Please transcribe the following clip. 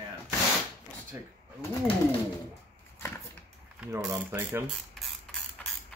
And let's take, ooh, you know what I'm thinking.